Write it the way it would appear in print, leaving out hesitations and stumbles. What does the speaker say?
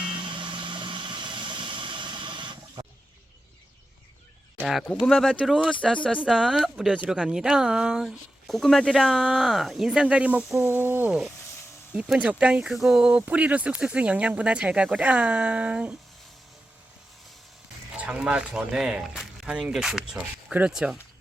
자, 고구마 밭으로 싹싹싹 뿌려주러 갑니다. 고구마들아, 인산가리 먹고 잎은 적당히 크고 뿌리로 쑥쑥쑥 영양분아 잘 가거라. 장마 전에 하는 게 좋죠. 그렇죠.